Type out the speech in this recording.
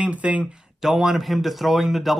Same thing. Don't want him to throwing the double.